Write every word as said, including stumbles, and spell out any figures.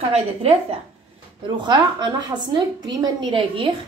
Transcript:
غايدا ثلاثة روخا أنا حصنك كريمة نيراكيخ.